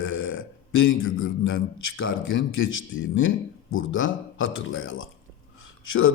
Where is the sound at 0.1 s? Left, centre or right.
Left.